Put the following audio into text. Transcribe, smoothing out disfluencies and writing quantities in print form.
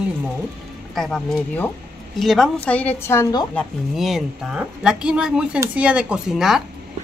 Limón, acá va medio. Y le vamos a ir echando la pimienta. La quinoa es muy sencilla de cocinar.